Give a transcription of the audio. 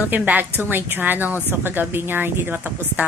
Welcome back to my channel. So kagabi nga hindi na matapos.